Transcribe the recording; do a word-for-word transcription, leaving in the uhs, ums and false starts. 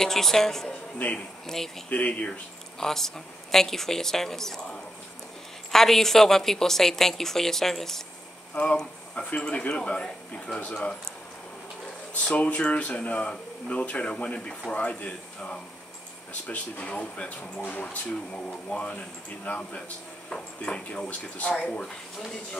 Did you serve? Navy. Navy. Did eight years. Awesome. Thank you for your service. How do you feel when people say thank you for your service? Um, I feel really good about it because uh, soldiers and uh, military that went in before I did, um, especially the old vets from World War Two, World War One, and the Vietnam vets, they didn't get, always get the support.